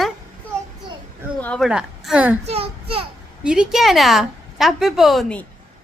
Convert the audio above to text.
അവിടെ ഇരിക്കാനാ? ചപ്പിപ്പോവും നീ.